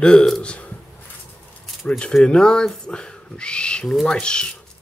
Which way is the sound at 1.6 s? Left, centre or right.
Centre.